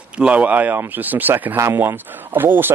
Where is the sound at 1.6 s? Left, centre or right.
Right.